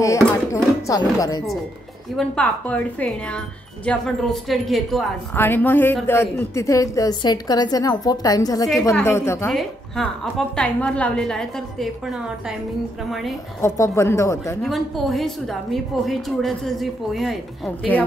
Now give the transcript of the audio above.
हे आठवून चालू करायचं. हो, इवन पापड, फेण्या जे आपण रोस्टेड घेतो आज. आणि मग हे तर ते तिथे सेट करायचं ना, आपोआप टाइम झाला की बंद Set आहे होतं का? तिथे. हा, आपोआप टायमर लावलेला आहे, तर ते पण टायमिंग प्रमाणे आपोआप बंद होतं ना? इवन पोहे सुद्धा, मी पोहे चिवड्याचे जे पोहे आहेत ते.